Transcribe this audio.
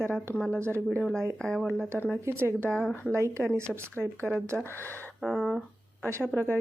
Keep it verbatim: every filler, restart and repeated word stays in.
करा. तुम्हाला जर व्हिडिओ लाईक आवडला तर नक्कीच एकदा लाईक आणि सबस्क्राईब करत जा. अशा प्रकारे.